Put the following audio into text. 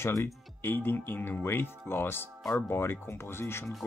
Aiding in weight loss or body composition.